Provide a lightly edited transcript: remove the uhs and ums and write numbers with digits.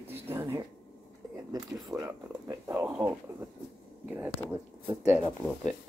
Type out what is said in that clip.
Just down here. Lift your foot up a little bit. Oh, hold on. You're gonna have to lift that up a little bit.